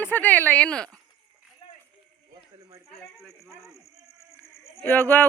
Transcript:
ಅನ್ಸೋದೇ ಇಲ್ಲ ಏನು. ಇವಾಗ.